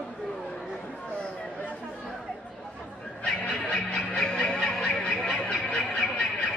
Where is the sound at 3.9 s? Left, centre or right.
Centre.